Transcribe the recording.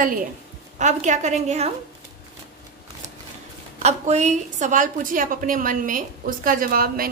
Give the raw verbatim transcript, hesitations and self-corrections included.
चलिए अब क्या करेंगे हम, अब कोई सवाल पूछिए आप अपने मन में, उसका जवाब मैं।